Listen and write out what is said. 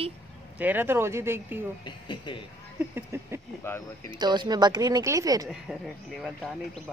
तेरा तो रोज ही देखती हूँ। तो उसमें बकरी निकली फिर? रेड लेवल था नहीं तो।